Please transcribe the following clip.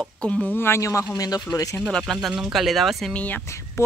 Como un año más o menos floreciendo la planta, nunca le daba semilla.